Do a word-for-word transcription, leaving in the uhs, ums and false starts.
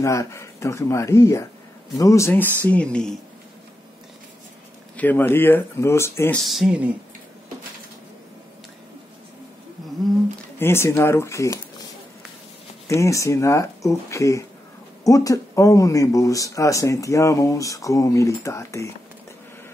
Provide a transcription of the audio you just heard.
Então que Maria nos ensine. Que Maria nos ensine. Uhum. Ensinar o quê? Ensinar o quê? Ut omnibus assentiamus cum humilitate.